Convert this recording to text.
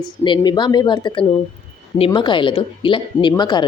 నేను మీ బాంబే భారతక్కను. నిమ్మకాయలతో ఇలా నిమ్మకారం.